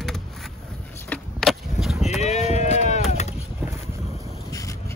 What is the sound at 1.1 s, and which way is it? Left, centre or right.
Skateboard, centre.